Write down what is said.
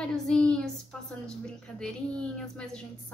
Passando de brincadeirinhas, mas a gente